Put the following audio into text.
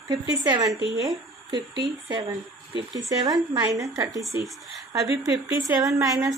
57 थी ये, 57 माइनस 36। अभी 57 माइनस।